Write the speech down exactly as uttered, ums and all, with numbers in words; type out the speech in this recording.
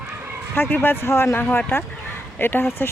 ফাঁকিবাজ হওয়া না হওয়াটা এটা হচ্ছে।